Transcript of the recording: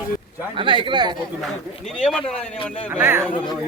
నేనేమంటున్నా, నేనేమన్నా?